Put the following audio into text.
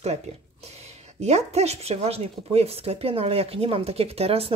Sklepie. Ja też przeważnie kupuję w sklepie, no ale jak nie mam, tak jak teraz, no.